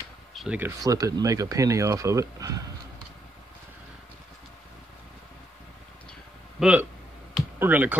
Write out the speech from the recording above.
So they could flip it and make a penny off of it. But we're going to